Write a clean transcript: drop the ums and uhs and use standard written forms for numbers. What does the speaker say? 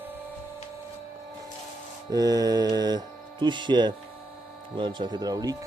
Tu się włącza hydraulik.